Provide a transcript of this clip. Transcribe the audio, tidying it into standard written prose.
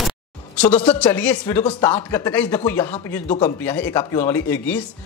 सो दोस्तों चलिए इस वीडियो को स्टार्ट करते हैं। गाइस देखो यहाँ पे जो दो कंपनियां हैं, एक आपकी होने वाली एगीस।